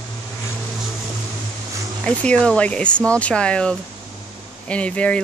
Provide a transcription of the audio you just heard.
I feel like a small child in a very